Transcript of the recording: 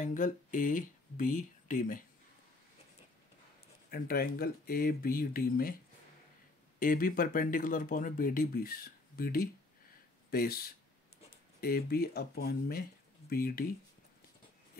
Triangle ABD में, and triangle ABD में AB perpendicular upon में BD base, AB upon में BD।